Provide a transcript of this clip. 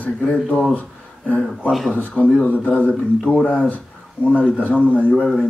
Secretos, cuartos escondidos detrás de pinturas, una habitación donde llueve.